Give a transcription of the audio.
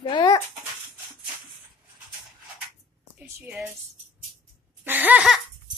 Here she is.